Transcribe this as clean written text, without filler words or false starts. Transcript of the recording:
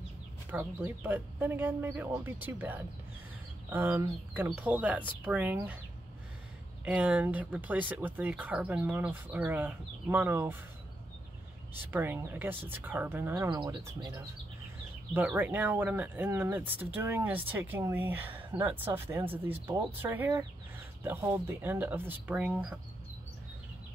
Probably, but then again, maybe it won't be too bad. I'm gonna pull that spring and replace it with the carbon mono spring. I guess it's carbon. I don't know what it's made of. But right now what I'm in the midst of doing is taking the nuts off the ends of these bolts right here that hold the end of the spring.